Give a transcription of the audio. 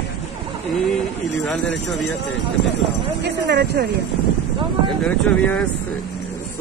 Y librar el derecho de vía que mencionaba. ¿Qué es el derecho de vía? El derecho de vía es